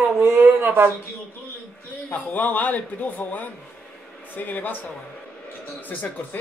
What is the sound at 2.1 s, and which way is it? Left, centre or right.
A man's voice, left.